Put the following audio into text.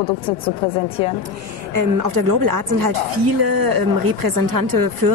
Produkte zu präsentieren? Auf der Global Art sind halt viele Repräsentante Firmen.